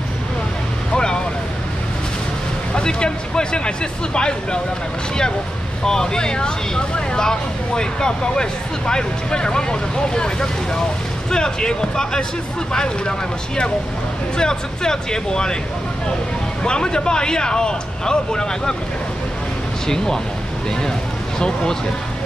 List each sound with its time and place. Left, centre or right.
0.9 s vehicle: left
2.7 s a sound: left
5.9 s speech: centre
14.3 s speech: centre
16.6 s speech: left
21.4 s speech: centre